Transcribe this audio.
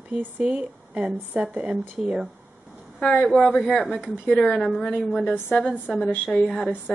PC and set the MTU. Alright, we're over here at my computer and I'm running Windows 7, so I'm going to show you how to set